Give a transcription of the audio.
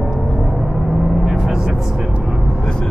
Der versetzt hinten, ne?